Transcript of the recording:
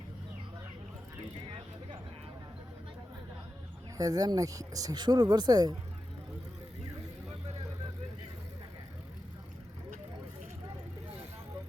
যেমন শুরু করছে।